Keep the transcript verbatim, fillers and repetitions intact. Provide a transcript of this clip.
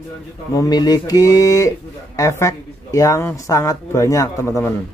Memiliki efek yang sangat banyak teman-teman.